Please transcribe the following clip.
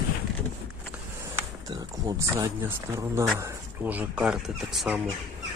Так, от задня сторона, теж карти так само.